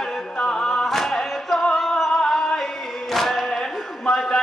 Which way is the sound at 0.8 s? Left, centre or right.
Centre.